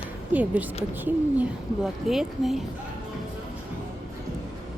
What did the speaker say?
Є більш спокійні, блакитний.